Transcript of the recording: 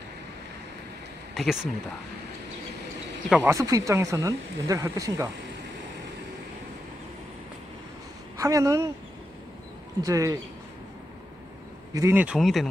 되겠습니다. 그러니까 WASP 입장에서는 연대를 할 것인가 하면은 이제 유대인의 종이 되는.